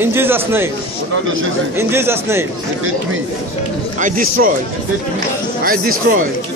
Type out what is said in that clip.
In Jesus' name. In Jesus' name. I destroy. I destroy.